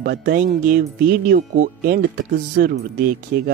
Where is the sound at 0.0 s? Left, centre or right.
Right.